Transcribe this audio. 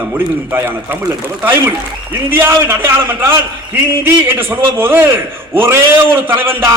மொழிகளின் தாயான தமிழ் என்பவர் தாய்மொழி. இந்தியாவின் அடையாளம் என்றால் ஹிந்தி என்று சொல்லுವ போது ஒரே ஒரு தலைவன் தான்.